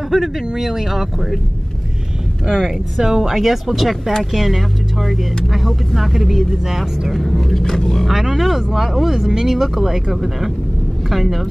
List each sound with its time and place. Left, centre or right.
0.1 s speech: centre
2.4 s speech: centre
6.7 s speech: centre
7.2 s speech: centre
8.1 s speech: centre
11.1 s speech: centre